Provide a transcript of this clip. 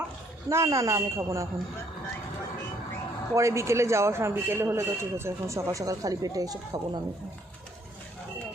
না না না, আমি খাবো না এখন, পরে বিকেলে যাওয়ার সময়, বিকেলে হলে তো ঠিক আছে, এখন সকাল সকাল খালি পেটে এসব খাবো না আমি এখন।